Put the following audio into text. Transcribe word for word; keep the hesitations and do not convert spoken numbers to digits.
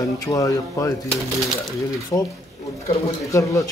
نتوا يا باي ديال هي اللي الفوق والذكر هو اللي. الذكر.